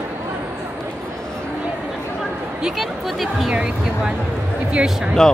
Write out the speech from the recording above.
You can put it here if you want, if you're shy. No.